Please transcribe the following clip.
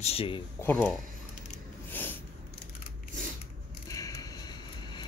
씨, 코로.